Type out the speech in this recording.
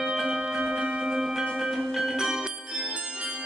(no speech)